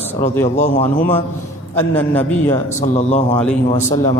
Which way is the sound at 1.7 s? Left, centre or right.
Centre.